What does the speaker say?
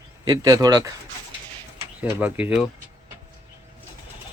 એ રીતે થોડાક છે, બાકી જો.